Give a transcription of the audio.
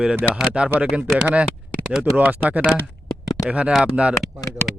বেড়ে দেওয়া হয়। তারপরে কিন্তু এখানে যেহেতু রস থাকে না, এখানে আপনার।